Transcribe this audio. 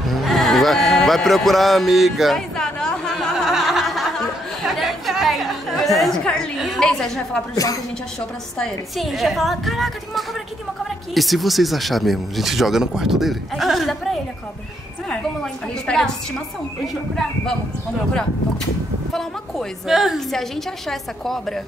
Vai procurar a amiga. Dá risada. Grande Carlinhos. Grande Carlinhos. É isso, a gente vai falar pro João que a gente achou pra assustar ele. Sim, a gente vai falar, caraca, tem uma cobra aqui, tem uma cobra aqui. E se vocês acharem mesmo, a gente joga no quarto dele. A gente dá pra ele a cobra. É. Vamos lá, então. A gente pega de estimação. Vamos procurar. Vamos procurar. Vamos. Vou falar uma coisa, que se a gente achar essa cobra,